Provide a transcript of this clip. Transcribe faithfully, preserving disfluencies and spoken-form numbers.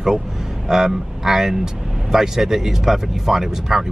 Um, and they said that it's perfectly fine. It was apparently